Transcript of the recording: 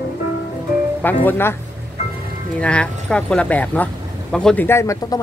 บางคนเนาะ นี่นะฮะก็คนละแบบเนาะบางคนถึงได้มาต้อง